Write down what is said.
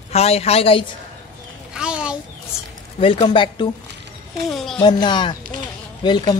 Hi hi guys, welcome back to Manna, welcome.